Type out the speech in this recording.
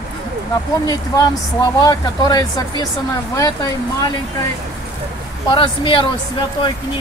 Напомнить вам слова, которые записаны в этой маленькой по размеру святой книге.